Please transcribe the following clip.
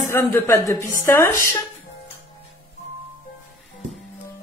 G de pâte de pistache.